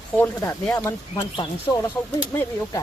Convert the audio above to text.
โคนขนาดเนี้ยมันฝังโซ่แล้วเขาไม่มีโอกาส